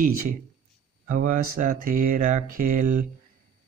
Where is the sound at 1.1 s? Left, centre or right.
Right.